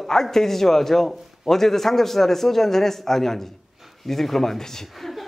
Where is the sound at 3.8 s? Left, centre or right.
Centre.